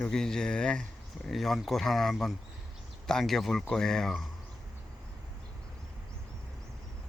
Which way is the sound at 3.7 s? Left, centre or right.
Centre.